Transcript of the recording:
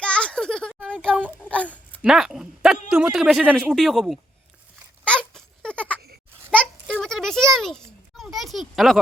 না, তা তুই মোর থেকে বেশি জানিস, উঠিও কবু। দেখ, তুই মোর বেশি জানিস, ওটাই ঠিক। হ্যালো।